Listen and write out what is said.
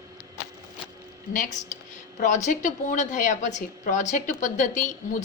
Next, project પૂર્ણ થયા પછી પ્રોજેક્ટ પદ્ધતિ મુજબ.